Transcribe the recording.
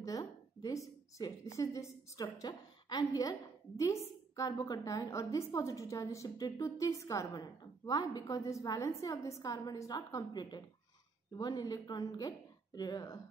This is this structure, and here this carbocation or this positive charge is shifted to this carbon atom. Why? Because this valency of this carbon is not completed. One electron get